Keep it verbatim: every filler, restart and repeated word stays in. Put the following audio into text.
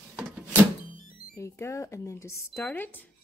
There you go. And then just start it.